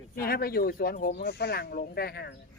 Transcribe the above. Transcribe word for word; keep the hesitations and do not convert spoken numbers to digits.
นี่ถ้าไปอยู่สวนผมฝรั่งหลงได้ห่าเลย